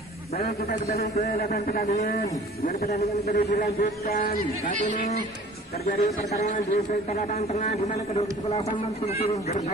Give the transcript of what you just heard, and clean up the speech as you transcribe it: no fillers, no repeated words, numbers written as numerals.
Baik, kita kembali ke lapangan pertandingan. Di mana pertandingan kembali dilanjutkan. Saat ini terjadi pertarungan di sektor lapangan tengah di mana kedua kesebelasan masing-masing.